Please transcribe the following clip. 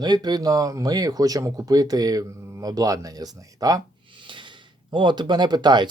Ну, відповідно, ми хочемо купити обладнання з неї. Так? От мене питають.